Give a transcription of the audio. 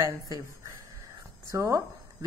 Expensive. So